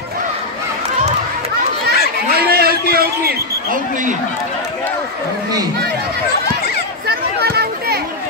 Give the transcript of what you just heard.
नहीं नहीं, आउट नहीं, आउट नहीं, आउट नहीं, आउट नहीं.